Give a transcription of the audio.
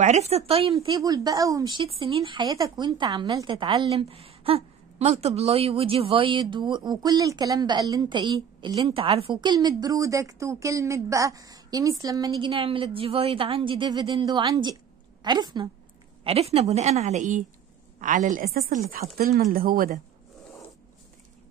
وعرفت ال time table بقى ومشيت سنين حياتك وانت عمال تتعلم multiply و divide وكل الكلام بقى اللي انت إيه اللي انت عارفه، وكلمة product وكلمة بقى يا ميس لما نيجي نعمل ال divide عندي dividend وعندي، عرفنا بناء على إيه؟ على الأساس اللي اتحط لنا اللي هو ده.